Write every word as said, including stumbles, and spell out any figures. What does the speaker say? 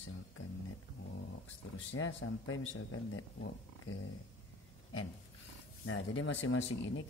Misalkan network seterusnya sampai misalkan network ke N. Nah, jadi masing-masing ini.